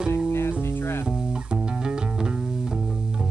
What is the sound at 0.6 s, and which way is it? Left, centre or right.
Music, left.